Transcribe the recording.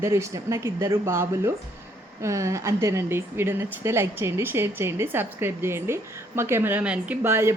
ఇద్దరు ఇష్టం నాకు, ఇద్దరు బాబులు. అంతేనండి. వీడియో నచ్చితే లైక్ చేయండి, షేర్ చేయండి, సబ్స్క్రైబ్ చేయండి. మా కెమెరామ్యాన్కి బాయ్.